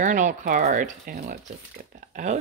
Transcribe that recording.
Journal card. And let's just get that out.